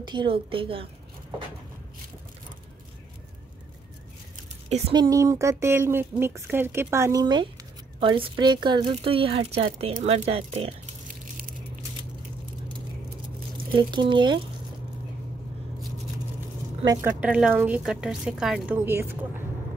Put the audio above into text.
ही रोक देगा। इसमें नीम का तेल मिक्स करके पानी में और स्प्रे कर दूँ तो ये हट जाते हैं, मर जाते हैं। लेकिन ये मैं कटर लाऊंगी, कटर से काट दूंगी इसको।